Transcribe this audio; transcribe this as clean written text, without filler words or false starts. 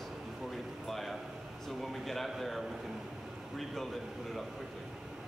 Before we hit the playa. So when we get out there, we can rebuild it and put it up quickly.